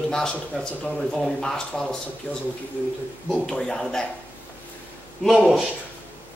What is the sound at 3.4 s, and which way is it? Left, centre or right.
Speech, centre.